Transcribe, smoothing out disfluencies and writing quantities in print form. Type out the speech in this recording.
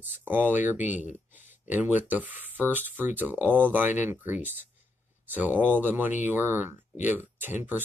all your being, and with the first fruits of all thine increase. So all the money you earn, give 10%